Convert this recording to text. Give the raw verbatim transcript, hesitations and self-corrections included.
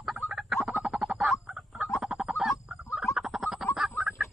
(no speech)